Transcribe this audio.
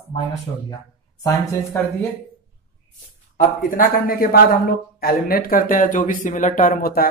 Minus हो गया, sign change कर दिए। अब इतना करने के बाद हम लोग एलिमिनेट करते हैं जो भी सिमिलर टर्म होता है।